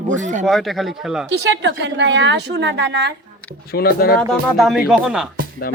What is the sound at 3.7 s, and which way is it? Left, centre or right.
Speech, left.